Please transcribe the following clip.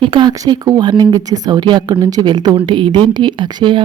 ఇక అక్షయ్కు వార్నింగ్ ఇచ్చి శౌర్య అక్కడి నుంచి వెళ్తూ ఉంటే ఇదేంటి అక్షయ